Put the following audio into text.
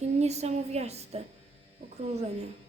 Niesamowite okrążenie.